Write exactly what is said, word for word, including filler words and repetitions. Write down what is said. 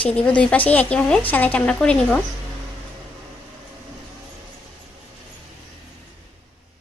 দিব। দুই পাশেই একইভাবে সেলাইটা আমরা করে নিব।